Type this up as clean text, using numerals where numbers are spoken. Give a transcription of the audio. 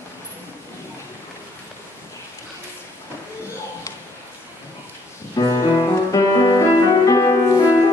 (no speech)